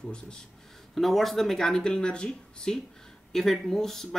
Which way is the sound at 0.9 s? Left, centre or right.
Centre.